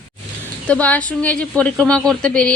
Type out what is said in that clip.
তো বাবার সঙ্গে এই যে পরিক্রমা করতে বেরিয়ে।